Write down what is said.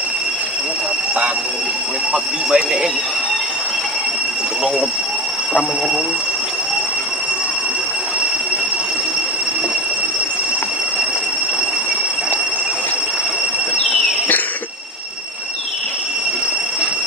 តាមវាថត2 3នាក់ឯងក្នុង5ថ្ងៃហ្នឹង។